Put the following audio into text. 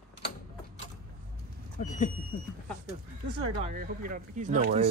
Okay, this is our dog. I hope you don't. He's not. No worries.